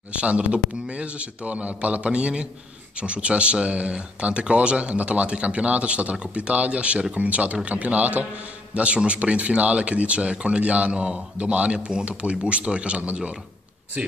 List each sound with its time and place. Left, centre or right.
0.1 s a man's voice: right